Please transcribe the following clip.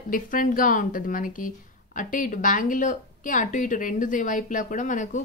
డిఫరెంట్గా ఉంటుంది మనకి. అటు ఇటు బ్యాంగిల్కి అటు ఇటు రెండు వైపులా కూడా మనకు.